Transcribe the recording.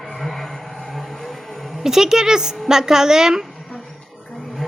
Bir teker ısıt bakalım.